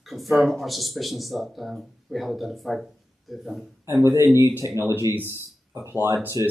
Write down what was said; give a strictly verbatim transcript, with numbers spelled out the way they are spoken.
confirm our suspicions that um, we had identified the offender. And were there new technologies applied to